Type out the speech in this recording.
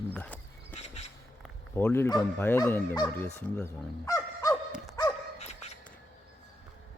볼일을 좀 봐야 되는데 모르겠습니다, 저는.